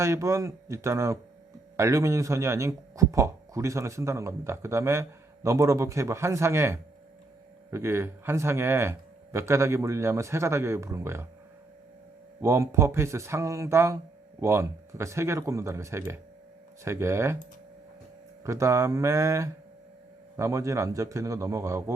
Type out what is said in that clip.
타입은 일단은 알루미늄 선이 아닌 copper, 구리선을 쓴다는 겁니다. 그 다음에 number of cable, 한 상에, 여기 한 상에 몇 가닥이 물리냐면 세 가닥이 부른 거예요. One per face, 상당 one. 그러니까 세 개를 꼽는다는 거예요. 세 개. 세 개. 그 다음에 나머지는 안 적혀 있는 거 넘어가고.